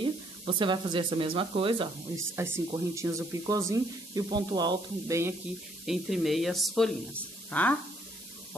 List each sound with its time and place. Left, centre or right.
0.0 s speech: centre
5.9 s speech: centre